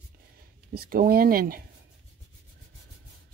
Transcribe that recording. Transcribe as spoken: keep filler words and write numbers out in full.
Just go in and